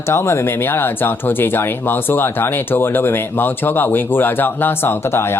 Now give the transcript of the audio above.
တောင်းပန်ပေမဲ့မရတာကြောင့်ထိုးကြည့်ကြတယ်။မောင်စိုးကဓားနဲ့ထိုးဖို့လုပ်ပေမဲ့မောင်ချောကဝင်ကူတာကြောင့်လှဆောင်တတရ။